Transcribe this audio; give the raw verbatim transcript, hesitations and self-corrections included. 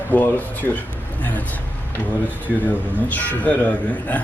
Buharı tutuyor. Evet. Buharı tutuyor yavrunun. Ver abi.